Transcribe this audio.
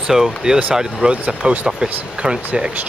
So the other side of the road there's a post office, currency exchange.